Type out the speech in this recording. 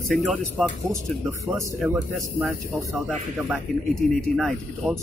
St. George's Park hosted the first ever test match of South Africa back in 1889. It also